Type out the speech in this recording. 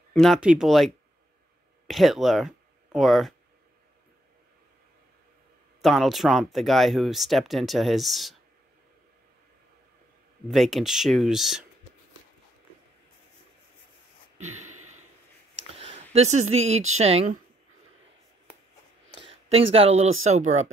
Not people like Hitler or Donald Trump, the guy who stepped into his vacant shoes. This is the I Ching. Things got a little sober up